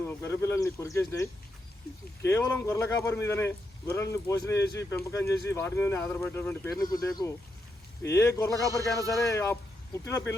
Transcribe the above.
గొర్రె పిల్లల్ని కొరికేసినాయి. కేవలం గొర్రెల కాపరి మీదనే గొర్రెలను పోషణ చేసి పెంపకం చేసి వాటి మీదనే ఆధారపడేటటువంటి పేరుని కుద్దేకు ఏ గొర్రెల కాపరికైనా సరే ఆ పుట్టిన పిల్ల.